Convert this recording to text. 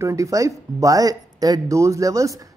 25, buy at those levels.